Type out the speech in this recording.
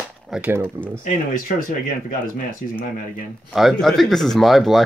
I can't open this. Anyways, Trevor's here again, forgot his mask, using my mat again. I think this is my black.